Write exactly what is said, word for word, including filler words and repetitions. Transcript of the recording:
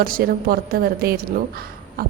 കുറച്ച് നേരം പുറത്ത് വെറുതെ ഇരുന്നു.